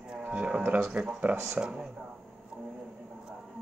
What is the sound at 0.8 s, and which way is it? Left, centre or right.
Speech, centre.